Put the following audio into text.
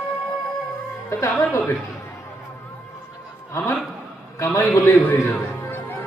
তাতে আমার বাপের কি? আমার কামাই হলেই হয়ে যাবে।